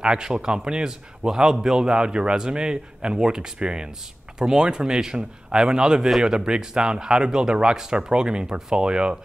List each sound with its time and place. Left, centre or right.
0.0 s a man's voice: right